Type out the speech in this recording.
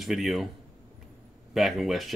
Video back in Westchester.